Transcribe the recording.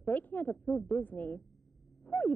They can't approve Disney. Who are you